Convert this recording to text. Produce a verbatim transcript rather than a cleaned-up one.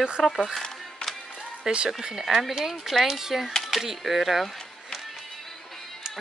Heel grappig. Deze is ook nog in de aanbieding. Kleintje, drie euro.